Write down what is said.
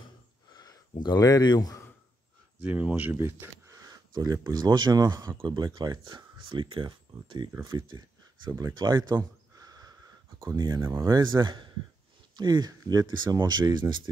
U galeriju, zimi može biti to lijepo izloženo, ako je black light, slike, ti grafiti sa black lightom, ako nije, nema veze. I ljeti se može iznesti.